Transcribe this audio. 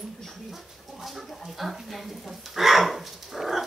Geschwebt, um einen geeigneten Landeplatz zu finden.